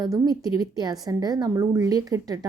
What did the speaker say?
അതും ഇത്തിരി വ്യത്യാസമുണ്ട്. നമ്മൾ ഉള്ളിയൊക്കെ ഇട്ടിട്ടാണ്.